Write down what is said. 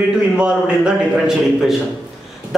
Involved in the differential equation.